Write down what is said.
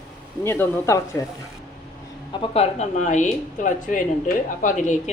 ഇനി ഇതൊന്ന് തിളച്ച് വരട്ടെ. അപ്പോൾ കറി നന്നായി തിളച്ച് വരുന്നുണ്ട്. അപ്പോൾ അതിലേക്ക്